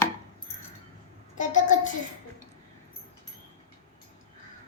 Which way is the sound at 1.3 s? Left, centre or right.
Left.